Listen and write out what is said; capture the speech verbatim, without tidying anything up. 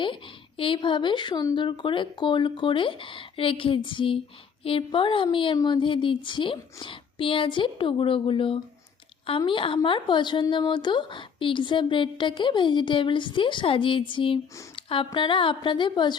এইভাবে সুন্দর করে গোল করে রেখেছি। এরপর আমি এর মধ্যে দিচ্ছি পেঁয়াজের টুকরোগুলো। আমি আমার পছন্দ মতো পিৎজা ব্রেডটাকে ভেজিটেবলস দিয়ে সাজিয়েছি। আপনারা আপনাদের পছন্দ।